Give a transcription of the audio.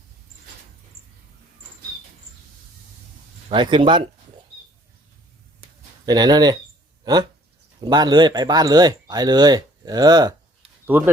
ไปขึ้นบ้าน ไปไหนแล้วเนี่ยฮะขึ้นบ้านเลยไปบ้านเลย ไปเลย เออ ตูนไป